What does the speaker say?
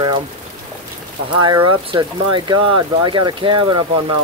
A higher up said, "My God, I got a cabin up on Mount